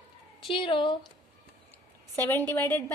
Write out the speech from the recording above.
0. 7 divided by